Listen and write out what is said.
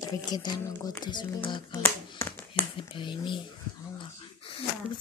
Kita nunggu semoga kalian video ini kalau nggak.